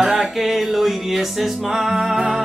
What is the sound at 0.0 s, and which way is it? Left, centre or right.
Music, centre.